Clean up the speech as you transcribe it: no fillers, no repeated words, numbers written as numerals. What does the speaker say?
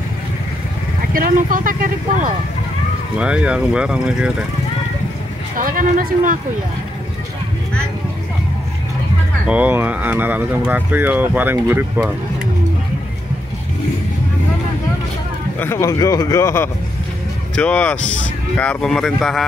Akhirnya novel tak keri polo. Lah ya aku barang mikirnya. Soalnya kan ono sing mlaku ya. Oh, anak-anak sing mlaku ya paling mburi, Pak. Monggo, monggo. Jos, kar pemerintahan.